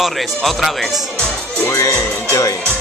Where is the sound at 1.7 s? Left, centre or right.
Left.